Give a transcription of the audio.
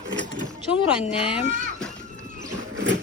Çamur annem.